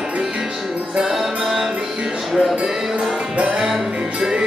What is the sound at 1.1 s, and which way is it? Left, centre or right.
Music, centre.